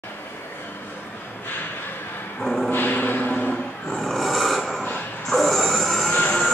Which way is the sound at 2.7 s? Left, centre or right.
Left.